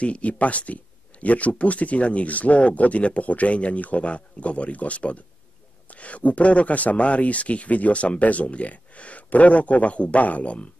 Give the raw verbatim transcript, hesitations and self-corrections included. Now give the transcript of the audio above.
I pasti, jer ću pustiti na njih zlo godine pohođenja njihova, govori Gospod. U proroka samarijskih vidio sam bezumlje, prorokovahu Baalom.